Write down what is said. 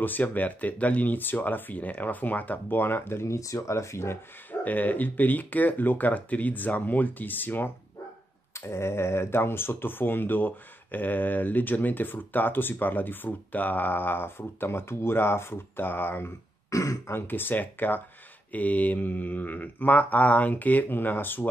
Lo si avverte dall'inizio alla fine, è una fumata buona dall'inizio alla fine. Il Perique lo caratterizza moltissimo, da un sottofondo leggermente fruttato, si parla di frutta, frutta matura, frutta anche secca, ma ha anche una sua